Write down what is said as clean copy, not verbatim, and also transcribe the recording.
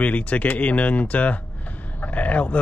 Really to get in and out the